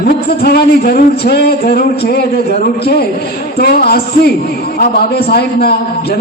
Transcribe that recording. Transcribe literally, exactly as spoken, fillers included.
મુક્ત થવાની જરૂર છે, જરૂર છે અને જરૂર છે. તો આજથી આ બાબા સાહેબના જન્મ.